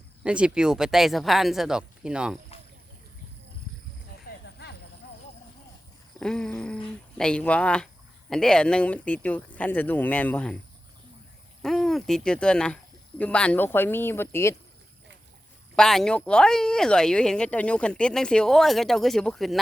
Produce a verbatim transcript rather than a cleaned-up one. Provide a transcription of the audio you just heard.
มันสิปิวไปใต้สะพานซะดอกพี่น้อง อืมได้อีกบ่ อันเด้อันหนึงมันติดอยู่คันสะดุ้งแม่นบ่หั่น อื้อติดอยู่ตัวนะอยู่บ้านบ่ค่อยมีบ่ติด ป้ายกลอยลอยอยู่เห็นเขาเจ้ายกคันติดจังซี่โอ้ยเขาเจ้าคือสิบ่ขึ้น